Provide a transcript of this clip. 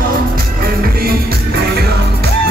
When we were young.